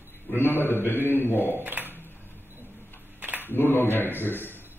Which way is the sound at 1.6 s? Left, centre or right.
Right.